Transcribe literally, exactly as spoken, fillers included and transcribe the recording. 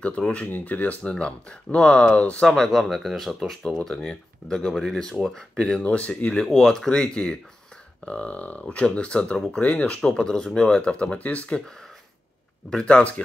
Которые очень интересны нам. Ну а самое главное, конечно, то, что вот они договорились о переносе или о открытии э, учебных центров в Украине, что подразумевает автоматически британский.